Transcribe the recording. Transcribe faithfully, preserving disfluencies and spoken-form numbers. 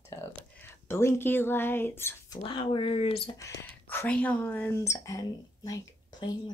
Tub. Blinky lights, flowers, crayons, and like playing with.